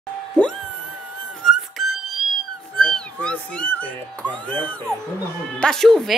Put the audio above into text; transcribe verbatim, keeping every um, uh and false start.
Acho que foi aquele Pepe, Gabriel Pepe. Tá chovendo.